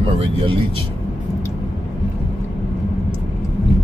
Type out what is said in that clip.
Already a leech.